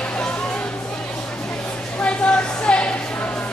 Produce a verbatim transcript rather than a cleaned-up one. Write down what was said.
Radar six.